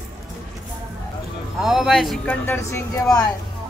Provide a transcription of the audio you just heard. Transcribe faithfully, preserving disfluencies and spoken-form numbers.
આવો ભાઈ, સિકંદર સિંહ છે ભાઈ.